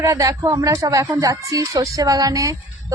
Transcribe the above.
দেখো আমরা সব এখন যাচ্ছি সর্ষে বাগানে। তো।